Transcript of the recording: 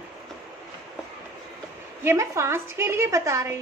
ये मैं फास्ट के लिए बता रही।